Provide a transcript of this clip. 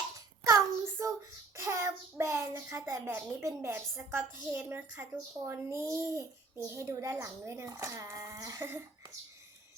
กล่องสุ่ม Care Bear นะคะ แต่แบบนี้เป็นแบบสกอตเทปนะคะทุกคนนี่นี่ให้ดูด้านหลังด้วยนะคะ